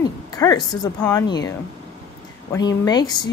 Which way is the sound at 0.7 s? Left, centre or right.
Centre.